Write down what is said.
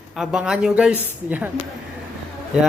Abangan nyo, guys. Yan.